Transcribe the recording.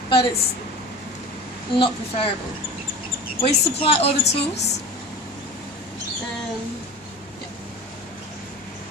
But it's not preferable. We supply all the tools. Yeah.